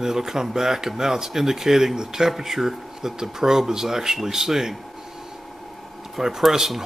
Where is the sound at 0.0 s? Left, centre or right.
Centre.